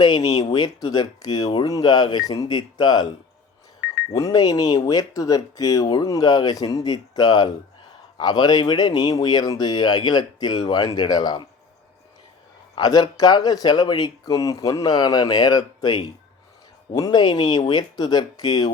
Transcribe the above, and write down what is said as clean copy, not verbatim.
நீ உயர்த்துதற்கு ஒழுங்காக சிந்தித்தால், உன்னை நீ உயர்த்துதற்கு ஒழுங்காக சிந்தித்தால் அவரை விட நீ உயர்ந்து அகிலத்தில் வாழ்ந்திடலாம். அதற்காக செலவழிக்கும் பொன்னான நேரத்தை உன்னை நீ உயர்த்துதற்கு.